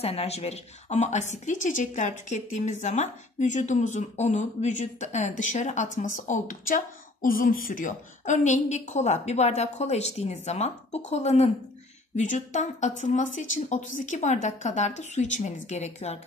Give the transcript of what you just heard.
Enerji verir. Ama asitli içecekler tükettiğimiz zaman vücudumuzun onu dışarı atması oldukça uzun sürüyor. Örneğin bir kola, bir bardak kola içtiğiniz zaman bu kolanın vücuttan atılması için 32 bardak kadar da su içmeniz gerekiyor.